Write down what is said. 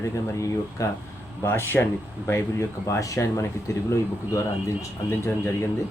మరి ఈ యొక్క భాష్యాన్ని, బైబిల్ యొక్క భాష్యాన్ని మనకి తెలుగులో ఈ బుక్ ద్వారా అందించడం జరిగింది.